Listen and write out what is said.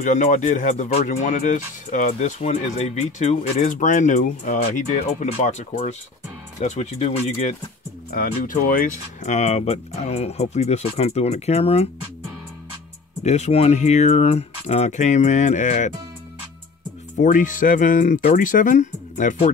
Y'all know I did have the version 1 of this. This one is a V2. It is brand new. He did open the box, of course. That's what you do when you get new toys. But I don't. Hopefully this will come through on the camera. This one here came in at 47.37 at